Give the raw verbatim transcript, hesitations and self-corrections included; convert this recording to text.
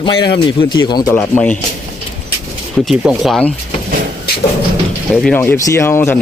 ไม่นะครับนี่พื้นที่ของตลาดใหม่ พื้นที่กว้างขวาง ให้พี่น้อง FC เฮาท่าน